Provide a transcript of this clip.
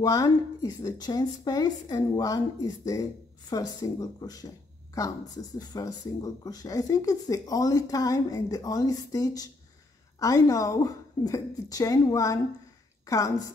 One is the chain space and one is the first single crochet, counts as the first single crochet. I think it's the only time and the only stitch I know that the chain one counts.